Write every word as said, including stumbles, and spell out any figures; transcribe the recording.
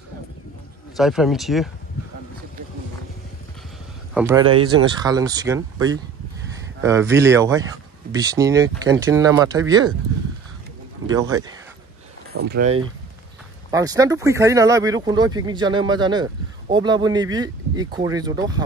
जायफ्रा मिथियो। ओमफ्राय दायो जोङो साहा लोंसिगोन बै भिलायावहाय, बिसिनिनो केन्टिन ना माथाय बियो बेयावहाय। ओमफ्राय बांसिनानोथ' फैखायो नालाय भैरबखुन्दआव पिकनिक जानो मा जानो, अब्लाबो नैबे इक' रिजर्टआव।